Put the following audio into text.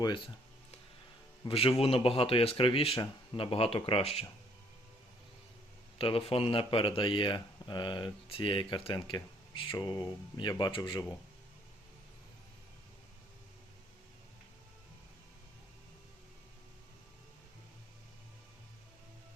Вживу набагато яскравіше, набагато краще. Телефон не передає цієї картинки, що я бачу вживу.